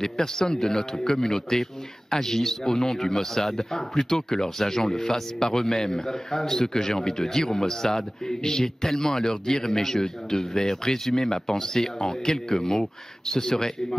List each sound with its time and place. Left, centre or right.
0.0 s a man's voice: centre